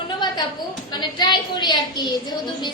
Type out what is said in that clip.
ধন্যবাদ আপু, মানে ট্রাই করি আর কি, যেহেতু।